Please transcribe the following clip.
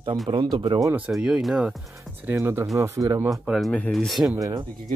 Tan pronto, pero bueno, se dio y nada. Serían otras nuevas figuras más para el mes de diciembre, ¿no? Así que, ¿qué